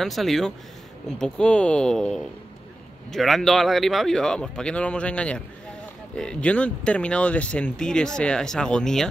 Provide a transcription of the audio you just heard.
Han salido un poco llorando a lágrima viva, vamos, ¿para qué nos vamos a engañar? Yo no he terminado de sentir esa agonía.